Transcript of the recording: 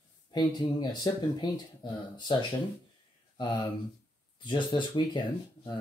Painting, a sip and paint session just this weekend.